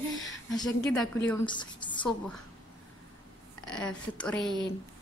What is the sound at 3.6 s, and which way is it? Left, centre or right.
Speech, centre.